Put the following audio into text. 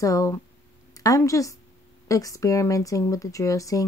So I'm just experimenting with the drill, seeing